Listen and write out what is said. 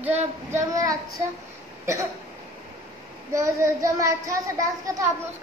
जब मैं अच्छा से डांस किया था, आपने।